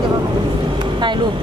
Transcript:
ถ่ายรูป